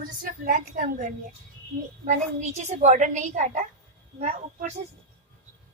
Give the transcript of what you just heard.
मुझे सिर्फ लेंथ कम करनी है। मैंने नीचे से बॉर्डर नहीं काटा, मैं ऊपर से।